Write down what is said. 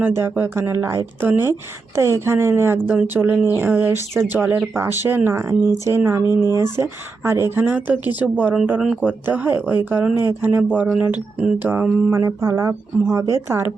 দেখো এখানে লাইট তো নেই, তাই এখানে একদম চলে নিয়ে এসছে জলের পাশে, না নিচে নামিয়ে নিয়ে এসে। আর এখানেও তো কিছু বরণ টরণ করতে হয়, ওই কারণে এখানে বরণের মানে পালা হবে। তার।